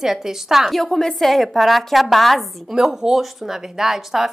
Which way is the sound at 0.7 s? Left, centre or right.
Centre.